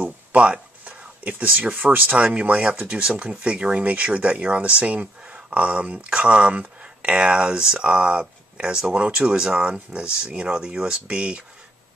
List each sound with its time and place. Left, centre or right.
0.0 s speech: right